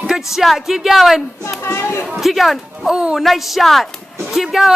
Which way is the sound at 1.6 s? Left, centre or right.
Left.